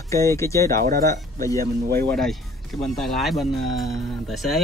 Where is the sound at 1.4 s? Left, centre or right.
Centre.